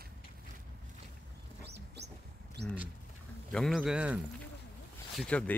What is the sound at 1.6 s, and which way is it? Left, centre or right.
Bird, right.